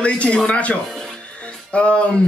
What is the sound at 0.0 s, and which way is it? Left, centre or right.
Speech, left.